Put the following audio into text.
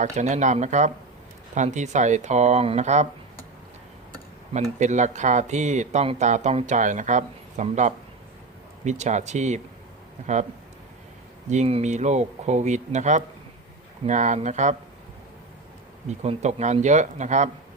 ากจะแนะนำนะครับ ท่านที่ใส่ทองนะครับ มันเป็นราคาที่ต้องตาต้องใจนะครับสำหรับ มิจฉาชีพนะครับ ยิ่งมีโรคโควิดนะครับ งานนะครับ มีคนตกงานเยอะนะครับ